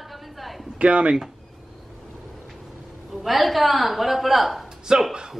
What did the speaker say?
Come inside. Coming. Welcome. What up, what up? So,